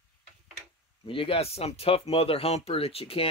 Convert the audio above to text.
When you got some tough mother humper that you can't